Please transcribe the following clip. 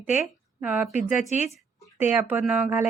ते पिझ्झा चीज ते आपण घालायचं.